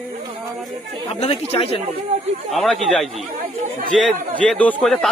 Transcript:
আপনারা কি চাইছেন বলুন? আমরা কি চাইছি, যে যে দোষ করেছে তার।